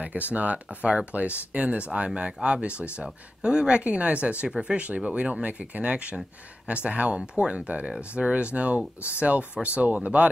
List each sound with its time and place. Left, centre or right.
0.0 s speech: right